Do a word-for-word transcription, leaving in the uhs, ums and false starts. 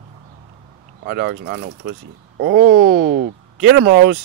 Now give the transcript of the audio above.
My dog's not no pussy. Oh, get him, Rose.